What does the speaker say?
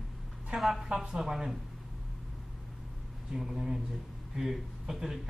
Teraflops라고 하는 지금 뭐냐면 이제 그 것들을.